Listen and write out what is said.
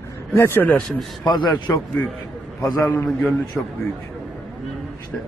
Ne söylersiniz? Pazar çok büyük. Pazarlının gönlü çok büyük. İşte.